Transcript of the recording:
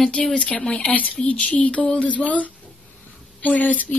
To do is get my SVG gold as well. My SVG.